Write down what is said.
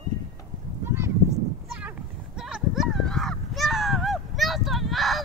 No, no.